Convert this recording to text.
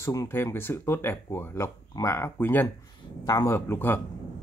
Sung thêm cái sự tốt đẹp của lộc mã quý nhân, tam hợp lục hợp.